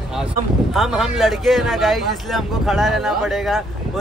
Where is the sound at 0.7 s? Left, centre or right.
Centre.